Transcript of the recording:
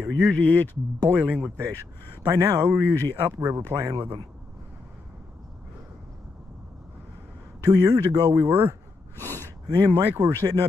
Usually it's boiling with fish. By now, we're usually upriver playing with them. 2 years ago we were. Me and Mike were sitting up.